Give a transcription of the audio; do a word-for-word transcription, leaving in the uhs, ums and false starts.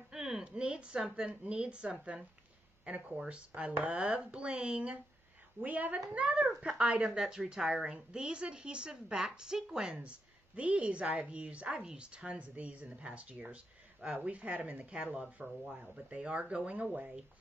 Mm, need something, need something. And of course, I love bling. We have another item that's retiring. These adhesive backed sequins. These I've used. I've used tons of these in the past years. Uh, we've had them in the catalog for a while, but they are going away.